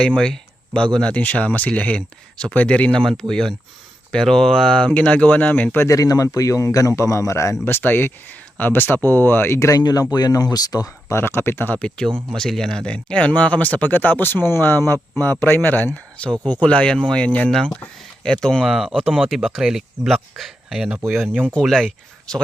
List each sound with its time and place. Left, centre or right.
0.2 s speech: centre
3.0 s speech: centre
5.1 s speech: left
5.9 s a man's voice: left
7.6 s speech: left
9.6 s speech: left
11.1 s speech: left
11.8 s speech: centre; by 16.0 s left
16.2 s speech: left
17.5 s speech: centre
18.6 s speech: centre
21.6 s speech: centre